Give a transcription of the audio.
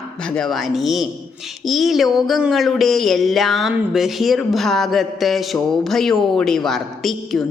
ഭഗവാനെ, ഈ ലോകങ്ങളുടെ എല്ലാം ബഹിർഭാഗത്ത് ശോഭയോടെ വർത്തിക്കുന്ന.